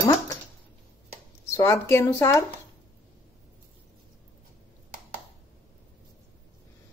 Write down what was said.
नमक स्वाद के अनुसार।